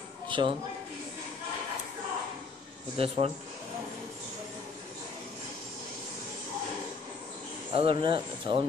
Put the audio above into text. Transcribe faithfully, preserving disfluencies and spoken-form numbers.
Chilling with this one. Other than that, that's all I'm